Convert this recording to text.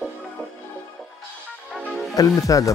المثال.